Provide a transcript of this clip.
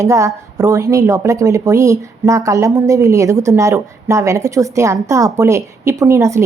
రోహిణి లోపలికి వెళ్ళిపోయి, నా కళ్ళ ముందే వీళ్ళు ఎదుగుతున్నారు, నా వెనక చూస్తే అంతా అప్పులే, ఇప్పుడు నేను అసలు.